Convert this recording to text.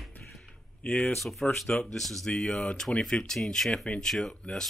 Yeah, so first up, this is the 2015 championship. That's